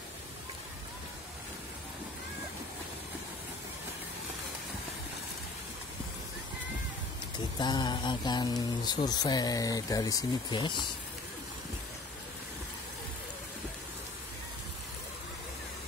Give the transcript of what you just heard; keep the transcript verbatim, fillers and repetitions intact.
Kita akan survei dari sini, guys.